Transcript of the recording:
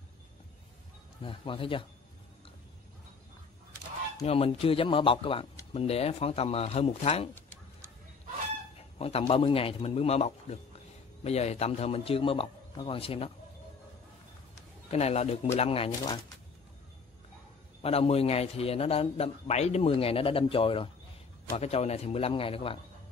Nè, các bạn thấy chưa? Nhưng mà mình chưa dám mở bọc các bạn, mình để khoảng tầm hơn một tháng, khoảng tầm 30 ngày thì mình mới mở bọc được. Bây giờ thì tạm thời mình chưa mở bọc đó, các bạn xem đó. Cái này là được 15 ngày nha các bạn. Bắt đầu 10 ngày thì nó đã đâm, 7 đến 10 ngày nó đã đâm chồi rồi. Và cái chồi này thì 15 ngày rồi các bạn.